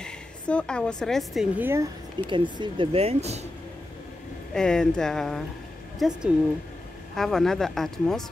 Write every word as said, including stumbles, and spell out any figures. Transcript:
So I was resting here. You can see the bench, and uh, just to have another atmosphere.